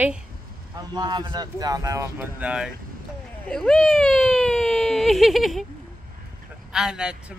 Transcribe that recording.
I might have a look down there on Monday. Whee! And then